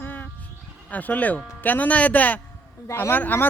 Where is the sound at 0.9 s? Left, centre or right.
Left.